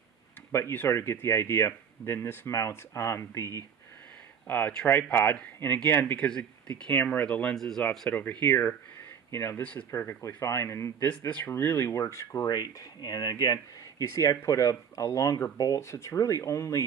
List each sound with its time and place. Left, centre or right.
0.5 s speech: left
2.5 s speech: left
4.5 s speech: left; by 7.8 s centre
8.1 s speech: left
9.6 s speech: centre
9.8 s speech: left
11.1 s speech: centre
11.5 s speech: left
11.9 s speech: left
13.0 s speech: left
15.8 s speech: left